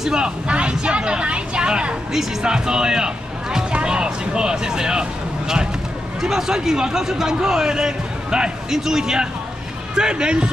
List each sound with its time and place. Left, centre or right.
0.0 s a man's voice: centre
6.2 s a man's voice: centre